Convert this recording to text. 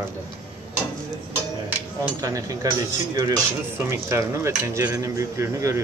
Evet, 10 tane hinkali için görüyorsunuz su miktarını ve tencerenin büyüklüğünü görüyorsunuz.